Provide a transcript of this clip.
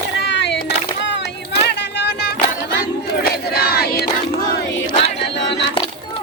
రాయనమ్మో ఈ వాడలోన. భగవంతుడెదురాయనమ్మో ఈ వాడలోన.